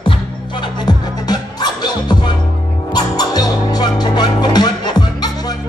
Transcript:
Front, front, front, front, front.